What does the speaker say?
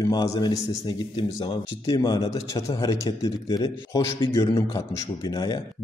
Malzeme listesine gittiğimiz zaman ciddi manada çatı hareketlilikleri hoş bir görünüm katmış bu binaya.